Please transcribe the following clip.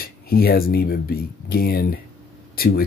He hasn't even begun to.